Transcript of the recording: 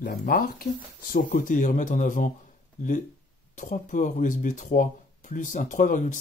La marque. Sur le côté, ils remettent en avant les trois ports USB 3 plus un 3,5.